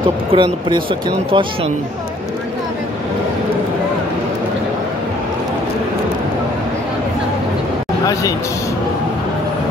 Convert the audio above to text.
Tô procurando preço aqui, não tô achando. Ah, gente.